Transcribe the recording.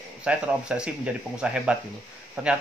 Saya terobsesi menjadi pengusaha hebat gitu. Ternyata.